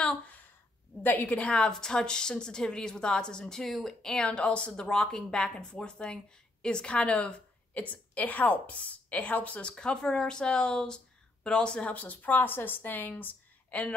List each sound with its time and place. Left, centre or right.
0.0 s a sound: left
1.0 s a woman's voice: left
1.6 s a woman's voice: centre